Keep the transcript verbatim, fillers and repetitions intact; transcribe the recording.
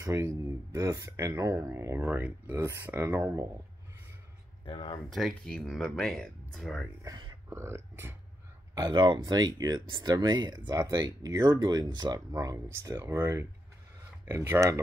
Between this and normal, right? This and normal. And I'm taking the meds, right? Right. I don't think it's the meds. I think you're doing something wrong still, right? And trying to